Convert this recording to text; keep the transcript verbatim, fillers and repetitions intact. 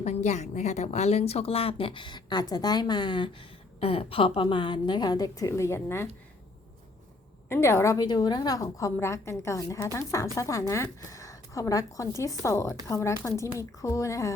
บางอย่างนะคะ แต่ว่าเรื่องโชคลาภเนี่ยอาจจะได้มา ออพอประมาณนะคะ เด็กถือเหรียญนะ งั้นเดี๋ยวเราไปดูเรื่องราวของความรักกันก่อนนะคะ ทั้ง สาม สถานะ ความรักคนที่โสด ความรักคนที่มีคู่นะคะ